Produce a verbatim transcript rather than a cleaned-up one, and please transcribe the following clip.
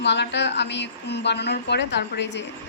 মালাটা আমি বানানোর পরে তারপরে এই যে।